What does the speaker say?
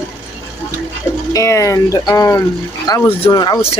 And I was